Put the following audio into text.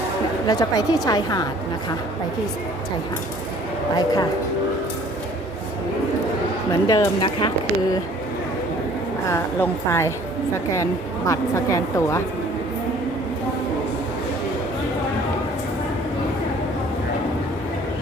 เราจะไปที่ชายหาดนะคะ ไปที่ชายหาด ไปค่ะ เหมือนเดิมนะคะคือ ลงไปสแกนบัตรสแกนตั๋ว